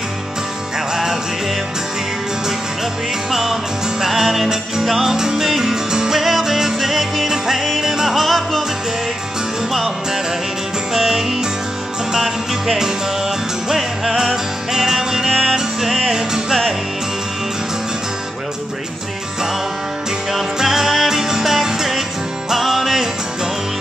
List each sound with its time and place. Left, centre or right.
3.3 s music: centre
5.1 s music: centre
9.7 s music: centre
20.5 s music: centre